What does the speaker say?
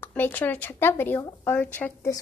Make sure to check that video or check this.